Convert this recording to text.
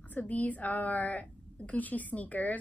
So these are Gucci sneakers.